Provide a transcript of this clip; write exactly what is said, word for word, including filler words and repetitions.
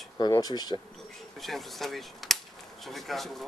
No, oczywiście. Dobrze. Chciałem przedstawić człowieka.